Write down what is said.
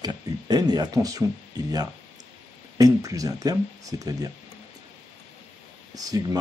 Un, et attention, il y a n plus un terme, c'est-à-dire sigma.